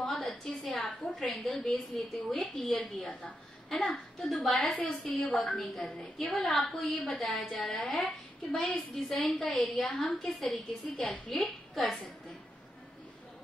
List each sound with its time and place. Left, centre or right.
0.1 s a woman's voice: centre
3.0 s a woman's voice: centre
3.7 s a woman's voice: centre